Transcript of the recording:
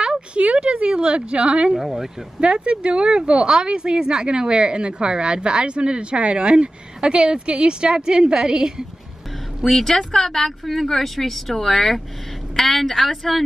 How cute does he look, John? I like it. That's adorable. Obviously, he's not gonna wear it in the car ride, but I just wanted to try it on. Okay, let's get you strapped in, buddy. We just got back from the grocery store, and I was telling